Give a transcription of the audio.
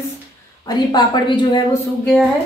और ये पापड़ भी जो है वो सूख गया है।